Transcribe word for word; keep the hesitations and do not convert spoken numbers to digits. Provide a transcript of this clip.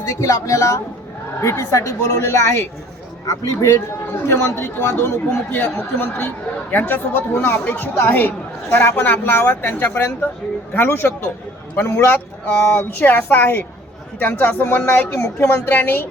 देखील आपल्याला भेटीसाठी बोलवलेलं आहे. आपली भेट मुख्यमंत्री किंवा दोन उपमुख्य मुख्यमंत्री यांच्यासोबत होणं अपेक्षित आहे, तर आपण आपला आवाज त्यांच्यापर्यंत घालू शकतो. पण मुळात अ, विषय असा आहे की त्यांचं असं म्हणणं आहे की मुख्यमंत्र्यांनी.